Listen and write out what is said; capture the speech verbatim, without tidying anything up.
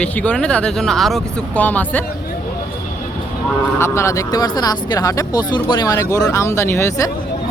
বেশি করে নেয় তাদের জন্য আরও কিছু কম আছে। আপনারা দেখতে পাচ্ছেন আজকের হাটে প্রচুর পরিমাণে গরুর আমদানি হয়েছে।